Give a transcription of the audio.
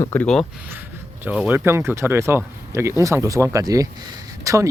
그리고 저 월평 교차로에서 여기 웅상도서관까지.